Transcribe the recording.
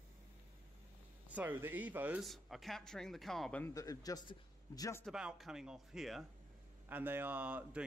So the Evos are capturing the carbon that is just about coming off here, and they are doing